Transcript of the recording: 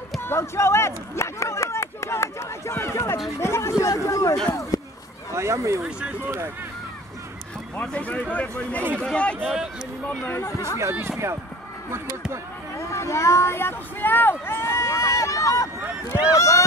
Go Joet! Ja, Joet! Joet, Joet, Joet, Joet! Ah, jammer jongens. Goed werk. Mark, even weg bij die man. Die is voor jou, die is voor jou. Kort, kort, kort. Ja, dat is voor jou!